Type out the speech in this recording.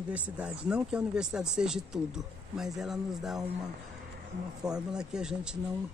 Universidade. Não que a universidade seja tudo, mas ela nos dá uma fórmula que a gente não.